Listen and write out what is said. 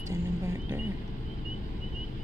Standing back there.